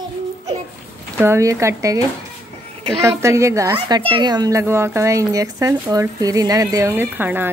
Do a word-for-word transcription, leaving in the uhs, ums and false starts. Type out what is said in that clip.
तो अब ये काटेंगे, तो तब तक ये घास काटेंगे, हम लगवा कर इंजेक्शन और फिर इन्हें देंगे खाना।